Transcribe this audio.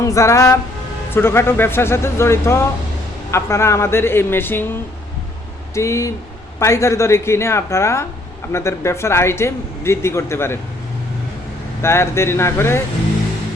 যারা ছোটোখাটো ব্যবসার সাথে জড়িত, আপনারা আমাদের এই মেশিনটি পাইকারি দরে কিনে আপনারা আপনাদের ব্যবসার আইটেম বৃদ্ধি করতে পারেন। তাই আর দেরি না করে।